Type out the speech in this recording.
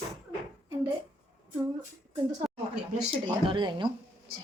എന്റെ എന്തോ ബ്ലഷ് ഇട്ടില്ല. കഴിഞ്ഞു.